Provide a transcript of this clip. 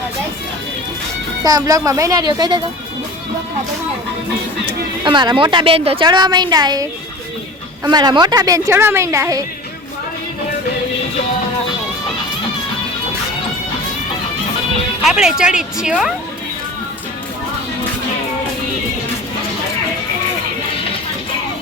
તમે બ્લોગમાં બન્યા રહ્યો, કહી દેતો. અમારા મોટા બેન તો ચડવા માંડ્યા હે. અમારા મોટા બેન ચડવા માંડ્યા હે. આપણે ચડી જ છીએ હો.